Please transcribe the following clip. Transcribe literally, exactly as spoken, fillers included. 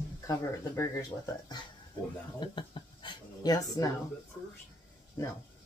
Cover the burgers with it. Well, now? Yes, no. First? No.